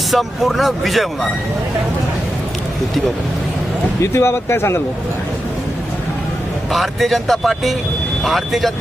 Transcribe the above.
संपूर्ण विजय होणार आहे. युतीबाबत काय सांगाल भाऊ? भारतीय जनता पार्टी, भारतीय जनता.